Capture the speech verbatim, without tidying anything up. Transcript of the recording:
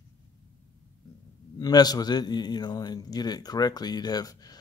mess with it, you, you know, and get it correctly, you'd have.